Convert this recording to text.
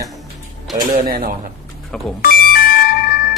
Error แน่นอนครับ ครับผม